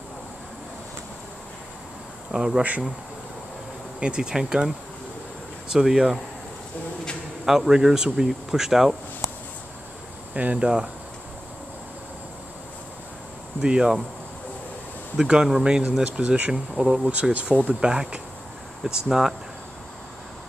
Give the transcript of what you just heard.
Russian anti-tank gun. So the outriggers will be pushed out, and the gun remains in this position, although it looks like it's folded back. It's not.